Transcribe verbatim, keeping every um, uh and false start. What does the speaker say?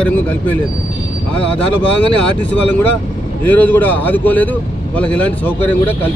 కల్పించలేదు. ఆ దానిలో భాగంగానే ఆర్టీసీ వాళ్ళని కూడా ఏ రోజు కూడా ఆదుకోలేదు, వాళ్ళకి ఎలాంటి సౌకర్యం కూడా కల్ప.